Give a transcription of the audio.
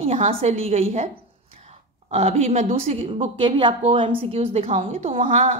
यहाँ से ली गई है। अभी मैं दूसरी बुक के भी आपको MCQs दिखाऊंगी तो वहाँ।